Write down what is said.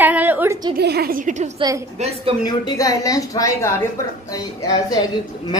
Channel उड़ चुके हैं यूट्यूब से। Guys community guideline strike आ रही है, पर ऐसे है कि मैं।